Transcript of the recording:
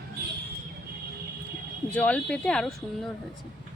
জল পেতে আরো সুন্দর হয়েছে।